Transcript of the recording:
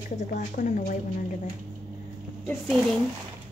The black one and the white one under there. They're feeding.